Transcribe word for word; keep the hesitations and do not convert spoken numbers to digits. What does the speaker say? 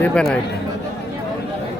দিবে না এটা।